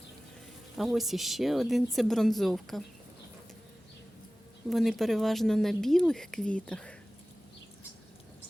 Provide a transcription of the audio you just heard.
А ось іще один, це бронзовка. Вони переважно на білих квітах.